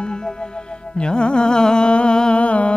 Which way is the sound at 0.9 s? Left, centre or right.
Left.